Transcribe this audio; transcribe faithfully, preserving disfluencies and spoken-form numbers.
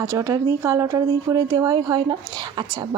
আজ অর্ডার দিই, কাল অর্ডার দিই করে দেওয়াই হয় না। আচ্ছা।